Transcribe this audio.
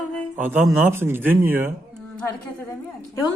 Adam ne yapsın, gidemiyor. Hareket edemiyor ki.